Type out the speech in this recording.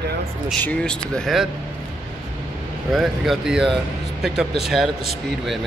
Down from the shoes to the head. Right, I got the picked up this hat at the Speedway, man.